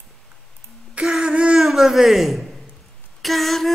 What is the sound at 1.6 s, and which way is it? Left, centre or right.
A man's voice, centre.